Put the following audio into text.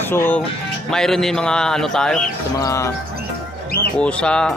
So, mayroon din mga ano tayo, sa mga pusa.